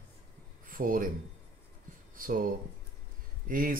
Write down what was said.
4m. So A is